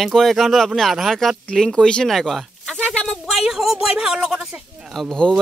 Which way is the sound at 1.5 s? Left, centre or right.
Centre.